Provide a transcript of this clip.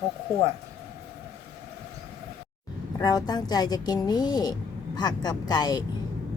ข้าวคั่ว เราตั้งใจจะกินนี่ผักกับไก่